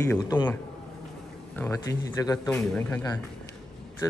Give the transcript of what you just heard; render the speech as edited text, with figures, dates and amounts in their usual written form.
有洞啊。那我进去这个洞里面看看，这。